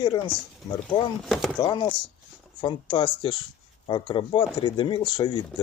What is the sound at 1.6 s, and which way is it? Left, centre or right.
Speech, centre.